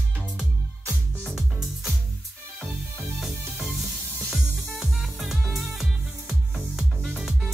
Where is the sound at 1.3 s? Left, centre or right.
Centre.